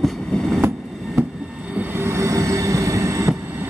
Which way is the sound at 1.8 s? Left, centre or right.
Right.